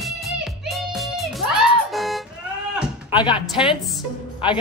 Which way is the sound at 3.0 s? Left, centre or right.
Centre.